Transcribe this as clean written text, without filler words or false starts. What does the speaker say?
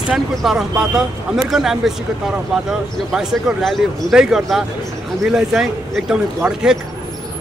को तर्फबाट, अमेरिकन एम्बेसीको तर्फबाट यो बाइसाइकल र्याली हुँदै गर्दा हामीलाई चाहिँ एकदमै भरथेक।